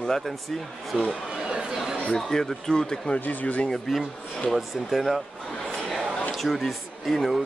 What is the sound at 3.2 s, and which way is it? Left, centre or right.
Speech, left.